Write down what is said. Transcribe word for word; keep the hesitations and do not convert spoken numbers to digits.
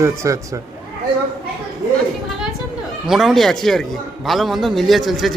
আচ্ছা আচ্ছা। মোটামুটি আছি আর কি, ভালো মন্দ মিলিয়ে চলছে।